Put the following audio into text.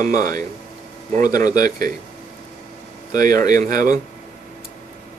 Mine, more than a decade. They are in heaven.